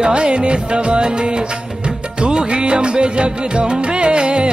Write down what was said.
आए ने सवाली, तू ही अम्बे जगदम्बे।